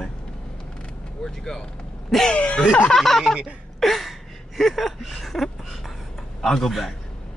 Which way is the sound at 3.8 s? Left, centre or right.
Centre.